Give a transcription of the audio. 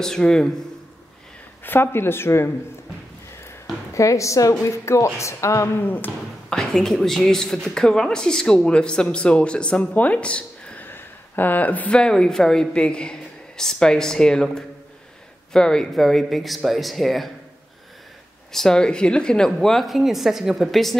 Room. Fabulous room. Okay, so we've got, I think it was used for the karate school of some sort at some point. Very, very big space here, look. Very, very big space here. So if you're looking at working and setting up a business,